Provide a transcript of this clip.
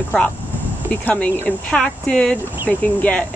The crop becoming impacted, they can get